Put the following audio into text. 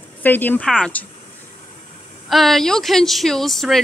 Feeding part. You can choose three.